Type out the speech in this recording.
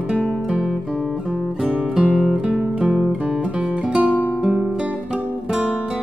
(no speech)